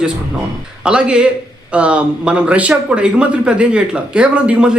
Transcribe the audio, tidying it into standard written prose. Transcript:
చేసుకుంటున్నాం. అలాగే మనం రష్యాకు కూడా ఎగుమతులు పెద్ద ఏం చేయట్లా, కేవలం దిగుమతులు.